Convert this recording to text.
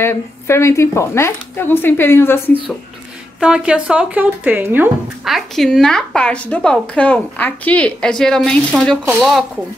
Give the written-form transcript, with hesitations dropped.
Fermento em pó, né? E alguns temperinhos assim soltos. Então, aqui é só o que eu tenho. Aqui na parte do balcão, aqui é geralmente onde eu coloco.